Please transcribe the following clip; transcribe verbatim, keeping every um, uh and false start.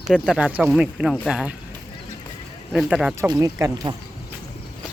เดินตลาดช่องเม็กพี่น้องจ๋า เดินตลาดช่องเม็กกันค่ะ